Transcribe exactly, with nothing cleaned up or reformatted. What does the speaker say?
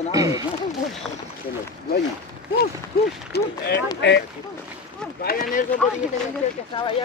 De los dueños. Eh, eh. Vayan esos bonitos que estaba allá.